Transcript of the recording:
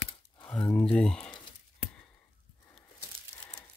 완전히.